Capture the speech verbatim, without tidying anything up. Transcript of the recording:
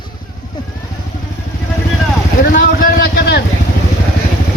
এটা না উঠলে রেখে দেন।